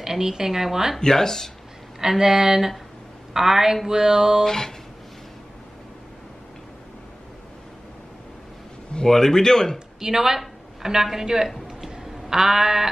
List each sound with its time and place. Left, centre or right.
0.0 s speech: centre
0.9 s speech: centre
2.0 s speech: centre
4.5 s a sound: centre
9.0 s speech: centre
9.9 s speech: centre
11.6 s a sound: centre
12.3 s speech: centre